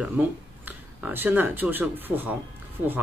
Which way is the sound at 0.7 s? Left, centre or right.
Centre.